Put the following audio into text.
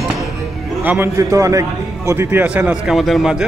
আমন্ত্রিত অনেক অতিথি আছেন আজকে আমাদের মাঝে।